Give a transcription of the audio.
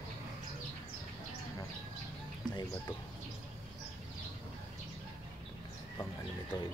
No? Ay bato. Pang ano nito.